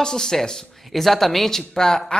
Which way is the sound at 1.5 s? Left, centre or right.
Centre.